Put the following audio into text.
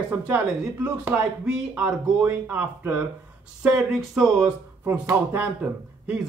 Some challenge. It looks like we are going after Cedric Soares from Southampton. He's